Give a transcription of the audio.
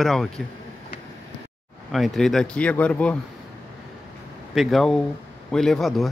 Aqui. Ó, entrei daqui e agora vou pegar o elevador.